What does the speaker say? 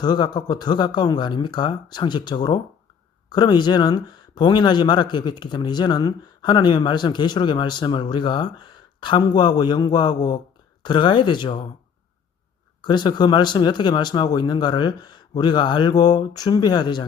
더 가깝고 더 가까운 거 아닙니까? 상식적으로. 그러면 이제는 봉인하지 말았기 때문에 이제는 하나님의 말씀, 계시록의 말씀을 우리가 탐구하고 연구하고 들어가야 되죠. 그래서 그 말씀이 어떻게 말씀하고 있는가를 우리가 알고 준비해야 되지.